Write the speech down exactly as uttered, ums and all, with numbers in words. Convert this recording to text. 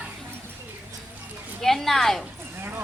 ઘેર ના આવ્યો.